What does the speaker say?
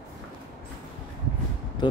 तो।